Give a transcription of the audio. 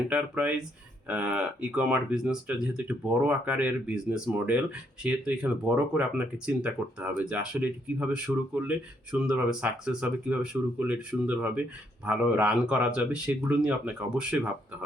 Enterprise e commerce বিজনেসটা যেহেতু একটু বড় আকারের বিজনেস মডেল, সেহেতু এখানে বড় করে আপনাকে চিন্তা করতে হবে যে আসলে এটি কীভাবে শুরু করলে সুন্দরভাবে সাকসেস হবে, কীভাবে শুরু করলে এটি সুন্দরভাবে ভালো রান করা যাবে, সেগুলো নিয়ে আপনাকে অবশ্যই ভাবতে হবে।